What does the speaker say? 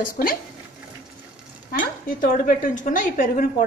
వేసుకుని మనం ఈ తోడు పెట్టి ఉంచుకున్న ఈ పెరుగుని కూడా.